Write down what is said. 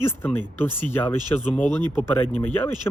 Істинний, то всі явища зумовлені попередніми явищами.